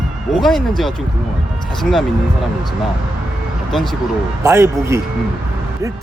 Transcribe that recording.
뭐가 있는지가 좀 궁금합니다. 자신감 있는 사람이지만 어떤 식으로 나의 무기.